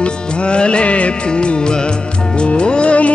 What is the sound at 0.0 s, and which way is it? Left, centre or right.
Music, left.